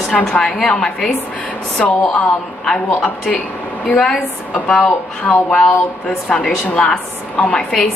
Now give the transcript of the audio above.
Time trying it on my face, so I will update you guys about how well this foundation lasts on my face.